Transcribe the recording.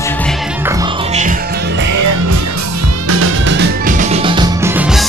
Come on, sugar, let me know.